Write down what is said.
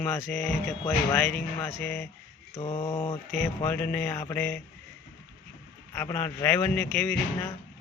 છે કે કોઈ વાયરિંગમાં છે, તો તે ફોલ્ટને આપણે આપણા ડ્રાઈવરને કેવી રીતના.